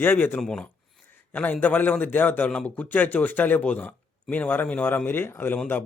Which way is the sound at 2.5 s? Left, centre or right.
Left.